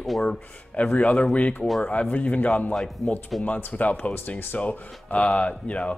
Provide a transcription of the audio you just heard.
Or every other week, or I've even gone like multiple months without posting. So, you know,